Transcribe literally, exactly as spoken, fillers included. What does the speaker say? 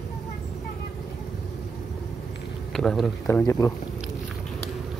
Oke lah bro, kita lanjut bro.